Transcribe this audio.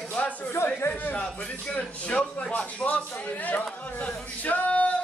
Glasser would take this shot, but he's gonna choke like fuck on this shot. Choke!